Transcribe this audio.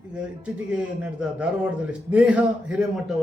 ಈಗ ಇತ್ತೀಚೆಗೆ ನಡೆದ ಧಾರವಾಡದಲ್ಲಿ ಸ್ನೇಹ ಹಿರೇಮಠ.